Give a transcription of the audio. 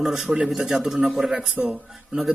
ওনার শরীরের ভিতর জাদুটনা করে রাখছো, ওনাকে।